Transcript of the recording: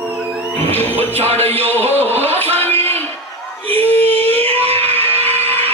వచ్చాడయ్యో స్వామి.